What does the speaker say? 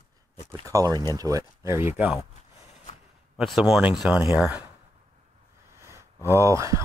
They put coloring into it. There you go. What's the warnings on here? Oh,